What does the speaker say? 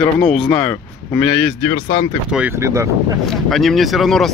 Равно узнаю. У меня есть диверсанты в твоих рядах. Они мне все равно.